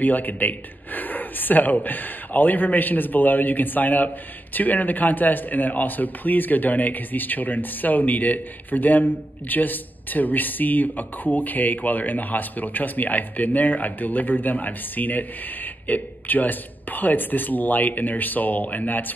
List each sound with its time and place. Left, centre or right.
0.0 s a man's voice: left